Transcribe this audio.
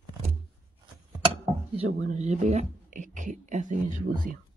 Eso es bueno, si se pega es que hace bien su función.